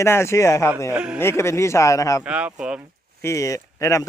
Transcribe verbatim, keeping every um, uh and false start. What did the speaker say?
ไม่น่าเชื่อครับเนี่ยนี่คือเป็นพี่ชายนะครับ ครับผม พี่แนะนำ